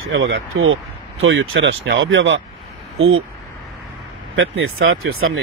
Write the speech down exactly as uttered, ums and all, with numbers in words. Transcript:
Evo ga tu, to je jučerašnja objava u petnaest sati osamnaest.